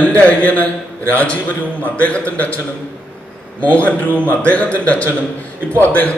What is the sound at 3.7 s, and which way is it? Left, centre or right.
A man's voice, left.